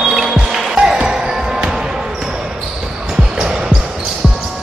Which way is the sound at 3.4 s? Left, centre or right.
Centre.